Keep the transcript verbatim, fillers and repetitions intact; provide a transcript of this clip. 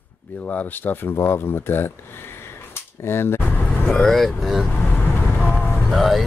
Be a lot of stuff involving with that. And all right, man. Uh,